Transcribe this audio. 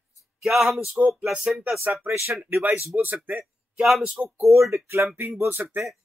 क्या हम इसको placenta separation device बोल सकते हैं? क्या हम इसको कोर्ड क्लम्पिंग बोल सकते हैं?